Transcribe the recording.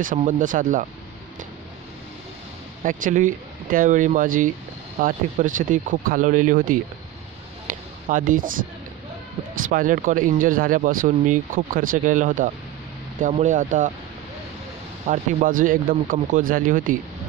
संबंध साधला. ॲक्च्युली त्यावेळी माझी आर्थिक परिस्थिती खूप खालावलेली होती. आधीच स्पायनल कॉर्ड इंजर झाल्यापासून मी खूप खर्च केलेला होता. त्यामुळे आता आर्थिक बाजू एकदम कमकुवत झाली होती.